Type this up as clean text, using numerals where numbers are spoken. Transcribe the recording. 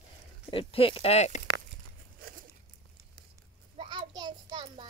Good pick, Eck. But I can stumble.